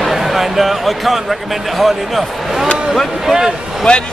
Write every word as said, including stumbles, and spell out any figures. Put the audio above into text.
And uh, I can't recommend it highly enough. Where did you put it? Where did